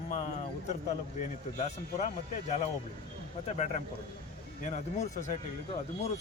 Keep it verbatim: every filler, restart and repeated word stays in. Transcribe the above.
ನಮ್ಮ ಉತ್ತರ ತಾಲೂಕು ಏನಿತ್ತು, ದಾಸನಪುರ ಮತ್ತು ಜಾಲ ಹೋಬಳಿ ಮತ್ತು ಬ್ಯಾಟ್ರಾಂಪುರ, ಏನು ಹದಿಮೂರು ಸೊಸೈಟಿಗಳಿತ್ತು, ಹದಿಮೂರು.